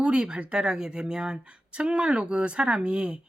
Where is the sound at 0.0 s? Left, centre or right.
Centre.